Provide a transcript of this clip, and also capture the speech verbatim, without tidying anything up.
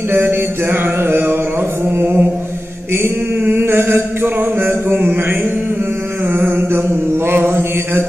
لتعارفوا إن أكرمكم عند الله.